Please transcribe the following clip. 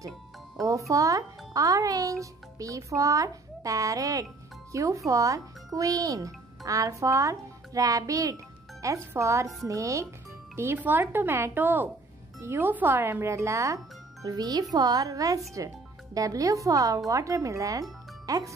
O for orange, P for parrot, Q for queen, R for rabbit, S for snake, T for tomato, U for umbrella, V for vest, W for watermelon, X.